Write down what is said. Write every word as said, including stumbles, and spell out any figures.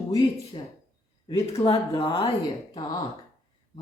Відкладає, так.